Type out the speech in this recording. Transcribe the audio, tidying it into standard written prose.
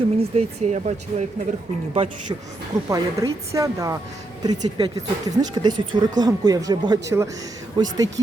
Мені здається, я бачила їх наверху. Ні, бачу, що крупа ядриця, да, 35% знижка. Десь оцю рекламку я вже бачила. Ось такі.